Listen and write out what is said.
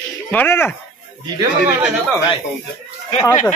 भन न। भिडियो पो गर्दैछ त भाइ। हजुर।